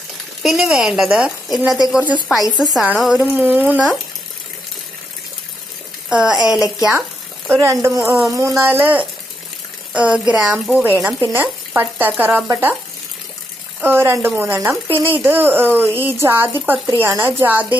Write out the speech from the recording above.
പിന്നെ വേണ്ടത് ഇതിനകത്തെ കുറച്ച് സ്പൈസസ് ആണ്. ഒരു 3 ഏലക്ക, ഒരു 2-3-4 ഗ്രാമ്പൂ വേണം. പിന്നെ പട്ട, കറുവപ്പട്ട 2-3 എണ്ണം. പിന്നെ ഇത് ഈ ജാതിപത്രിയാണ്. ജാതി.